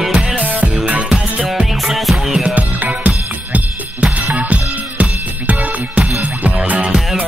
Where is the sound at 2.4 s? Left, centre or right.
Right.